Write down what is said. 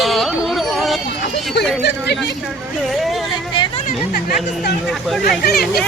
ನಿನ್ನನ್ನು ಪಡೆದು.